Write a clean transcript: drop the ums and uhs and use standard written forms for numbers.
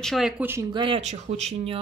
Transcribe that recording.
Человек очень горячих, очень